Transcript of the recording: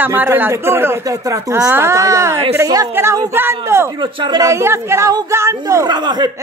Amárrala duro. Ah, creías que era jugando. Creías que era jugando.